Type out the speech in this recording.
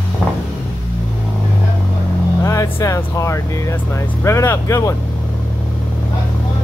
That sounds hard, dude. That's nice. Rev it up. Good one.